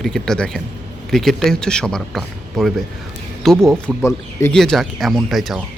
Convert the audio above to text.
ক্রিকেটটা দেখেন, ক্রিকেটটাই হচ্ছে সবার প্রাণ পড়বে। তবুও ফুটবল এগিয়ে যাক এমনটাই চাওয়া।